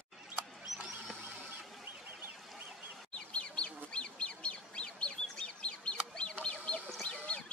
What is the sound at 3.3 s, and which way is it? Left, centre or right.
Bird, left.